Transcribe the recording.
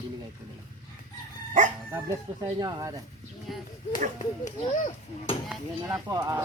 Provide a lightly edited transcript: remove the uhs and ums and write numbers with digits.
Binigay po nila. God bless po sa inyo, ate. Ingat. Yun na lang po.